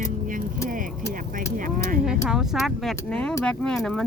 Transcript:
ยังแค่ขยับไปขยับมา ให้เขาชาร์จแบตแนะแบตแม่น่ะมัน